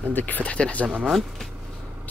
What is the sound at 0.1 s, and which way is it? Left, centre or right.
Speech, left.